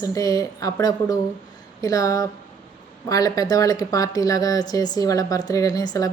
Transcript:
అంటే అప్పుడప్పుడు ఇలా వాళ్ళ పెద్దవాళ్ళకి పార్టీ లాగా చేసి వాళ్ళ బర్త్డేని.